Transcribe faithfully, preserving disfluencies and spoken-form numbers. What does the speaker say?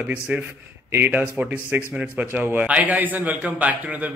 अभी सिर्फ eight hours forty six minutes बचा हुआ है। Hi guys and welcome back to another.